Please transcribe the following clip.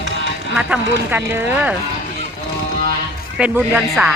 มาทำบุญกันเด้อ เป็นบุญเดือน 3